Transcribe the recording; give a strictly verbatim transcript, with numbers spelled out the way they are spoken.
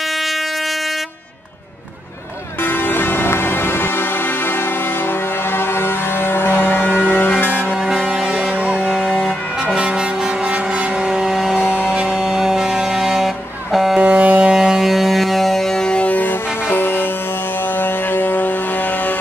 (no speech)